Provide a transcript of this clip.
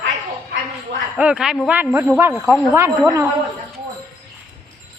ขายของขายมื้อวาน เออ ขายมื้อวาน หมดมื้อวานก็ของมื้อวานตั๊วเนาะ